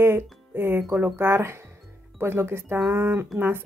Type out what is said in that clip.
Colocar pues lo que está más